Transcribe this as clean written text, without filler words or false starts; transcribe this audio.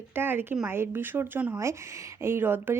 আর কি মায়ের বিসর্জন হয় এই রথবাড়ি।